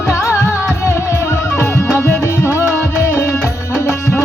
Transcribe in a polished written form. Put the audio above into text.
রে, ভবেরি ঘরে।